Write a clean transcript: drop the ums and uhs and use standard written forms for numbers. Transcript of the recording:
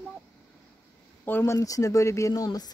Ormanın içinde böyle bir yerin olması.